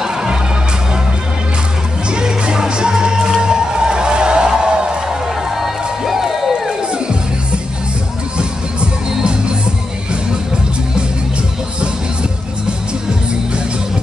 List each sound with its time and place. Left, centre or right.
0.0 s music: right
2.0 s music: right
5.6 s music: centre
9.2 s music: right